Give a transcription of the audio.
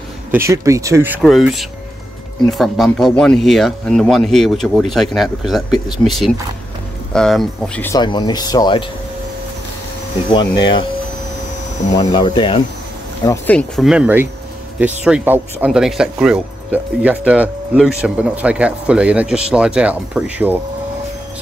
There should be two screws in the front bumper, one here and the one here, which I've already taken out because that bit that's missing. Obviously same on this side. There's one there and one lower down. And I think from memory, there's three bolts underneath that grill that you have to loosen but not take out fully, and it just slides out, I'm pretty sure.